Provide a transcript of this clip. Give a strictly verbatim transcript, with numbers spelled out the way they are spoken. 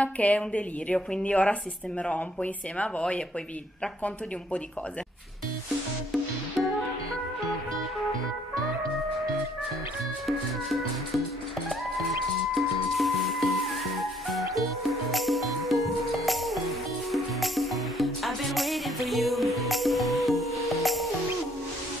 Che è un delirio, quindi ora sistemerò un po' insieme a voi e poi vi racconto di un po' di cose. I've been waiting for you.